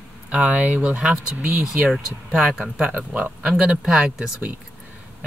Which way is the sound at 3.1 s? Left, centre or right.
Right.